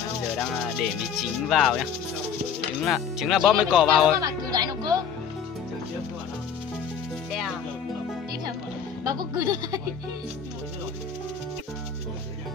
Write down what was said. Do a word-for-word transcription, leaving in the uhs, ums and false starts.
Giờ đang để mì chính vào nhá. Trứng là trứng là bóp mới cò vào rồi. Bà cứ đấy nó cứ. Đèo. Tiếp theo. Bà có cứ đây.